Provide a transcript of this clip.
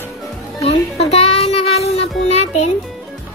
Yan. Pagka nahalo na po natin,